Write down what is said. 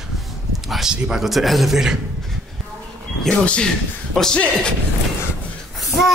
Oh shit, he about to go to the elevator. Yo, shit. Oh shit. Fuck.